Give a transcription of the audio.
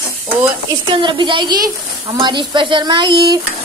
और इसके अंदर अभी जाएगी हमारी स्पेशल मैगी।